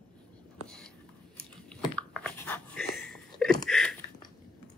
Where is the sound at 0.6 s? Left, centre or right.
Centre.